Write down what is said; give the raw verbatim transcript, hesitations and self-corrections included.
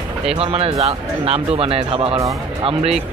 এইখন মানে নামটো মানে ধাবাখনৰ অমৃত।